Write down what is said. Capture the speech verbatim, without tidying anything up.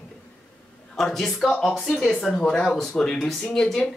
और जिसका ऑक्सीडेशन हो रहा है उसको रिड्यूसिंग एजेंट।